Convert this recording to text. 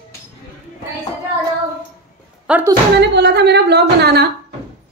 और तुझसे मैंने बोला था मेरा ब्लॉग बनाना।